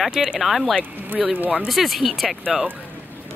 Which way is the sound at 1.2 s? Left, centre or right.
Right.